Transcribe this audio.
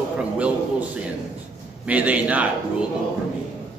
From willful sins. May they not rule over me.